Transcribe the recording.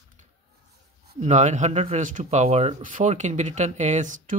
900 raised to power 4 can be written as 2